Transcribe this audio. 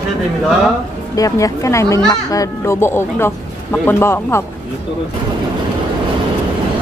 Đẹp nhỉ, cái này mình mặc đồ bộ cũng được, mặc quần bò cũng hợp.